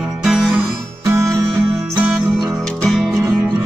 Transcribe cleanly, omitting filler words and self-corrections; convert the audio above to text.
(no speech)